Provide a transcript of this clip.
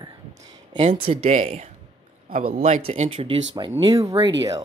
And today, I would like to introduce my new radio.